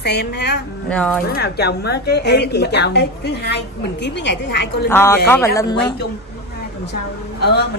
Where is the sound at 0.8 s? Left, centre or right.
Centre.